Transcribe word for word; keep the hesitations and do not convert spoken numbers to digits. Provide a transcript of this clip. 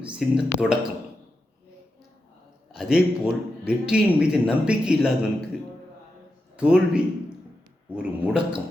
சின்ன தொடக்கம். அதேபோல் வெற்றியின் மீது நம்பிக்கை இல்லாதவனுக்கு தோல்வி ஒரு முடக்கம்.